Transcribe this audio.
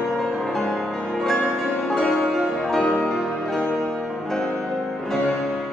(no speech)